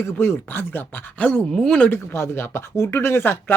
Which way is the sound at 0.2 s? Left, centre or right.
Left.